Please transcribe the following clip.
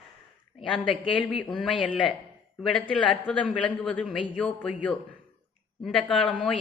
அந்த கேள்வி உண்மையல்ல. இவ்விடத்தில் அற்புதம் விளங்குவது மெய்யோ பொய்யோ? இந்த காலமோ?